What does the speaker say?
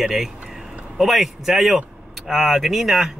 Day. O bay, sayo. Ganina.